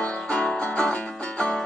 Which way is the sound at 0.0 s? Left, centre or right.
Left.